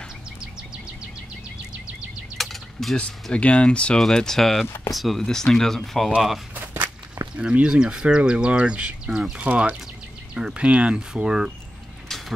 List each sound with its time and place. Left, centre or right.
2.3 s a sound: centre
3.0 s speech: left
4.0 s speech: centre
5.2 s speech: centre
6.5 s walk: right
7.3 s speech: right